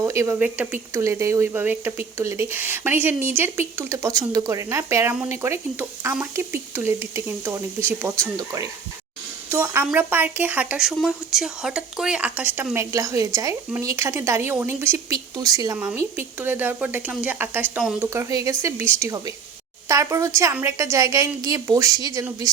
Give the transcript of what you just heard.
এভাবে একটা পিক তুলে দেয়, ওইভাবে একটা পিক তুলে দেয়। মানে সে নিজের পিক তুলতে পছন্দ করে না, প্যারা মনে করে, কিন্তু আমাকে পিক তুলে দিতে কিন্তু অনেক বেশি পছন্দ করে। তো আমরা পার্কে হাঁটার সময় হচ্ছে হঠাৎ করে আকাশটা মেঘলা হয়ে যায়। মানে এখানে দাঁড়িয়ে অনেক বেশি পিক তুলছিলাম আমি। পিক তুলে দেওয়ার পর দেখলাম যে আকাশটা অন্ধকার হয়ে গেছে, বৃষ্টি হবে। তারপর হচ্ছে আমরা একটা জায়গায় গিয়ে বসি যেন বৃষ্টি।